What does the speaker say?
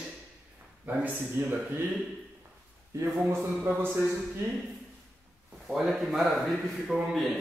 Vai me seguindo aqui e eu vou mostrando para vocês o que... Olha que maravilha que ficou o ambiente.